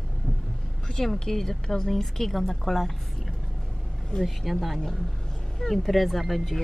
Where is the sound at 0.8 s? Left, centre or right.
Centre.